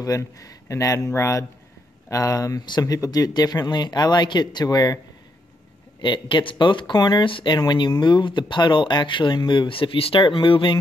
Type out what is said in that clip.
An Adenrod. Some people do it differently. I like it to where it gets both corners, and when you move, the puddle actually moves. If you start moving,